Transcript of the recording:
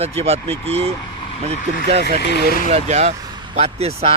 ची बातमी की म्हणजे तुमच्यासाठी वरुण राजा 5 ते 6.